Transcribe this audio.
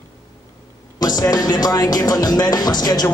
A sedative I ain't get from the medic. My schedule.